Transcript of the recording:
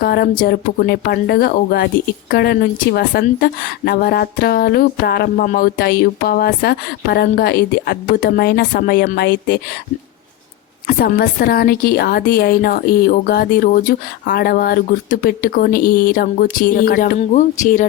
జరుపుకునే పండుగ ఉగాది. ఇక్కడ నుంచి వసంత నవరాత్రులు ప్రారంభమవుతాయి. ఉపవాస పరంగా ఇది అద్భుతమైన సమయం. అయితే సంవత్సరానికి ఆది అయిన ఈ ఉగాది రోజు ఆడవారు గుర్తుపెట్టుకొని ఈ రంగు చీర.